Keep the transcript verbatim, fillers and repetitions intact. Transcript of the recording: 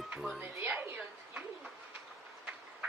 Quando ele aí, antes que mim.